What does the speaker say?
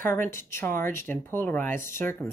Current charged and polarized.